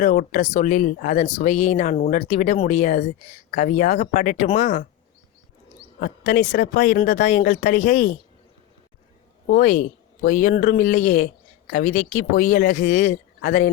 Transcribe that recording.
ஒற்ற சொல்லில் அதன் சுவையை நான் உணர்த்திவிட முடியாது. கவியாக பாடட்டுமா? அத்தனை சிறப்பாக இருந்ததா எங்கள் தலிகை? ஓய், பொய்யொன்றும் இல்லையே. கவிதைக்கு பொய்யழகு. அதனை.